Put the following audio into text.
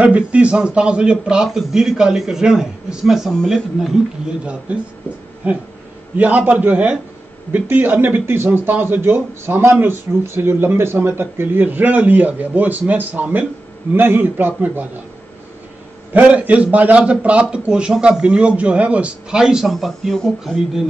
वित्तीय संस्थाओं से जो प्राप्त दीर्घकालिक ऋण है इसमें सम्मिलित नहीं किए जाते हैं। यहाँ पर जो है अन्य वित्तीय संस्थाओं से जो सामान्य रूप से जो लंबे समय तक के लिए ऋण लिया गया वो इसमें शामिल नहीं है प्राथमिक बाजार में। फिर इस बाजार से प्राप्त कोषों का विनियोग जो है वो स्थायी संपत्तियों को खरीदने।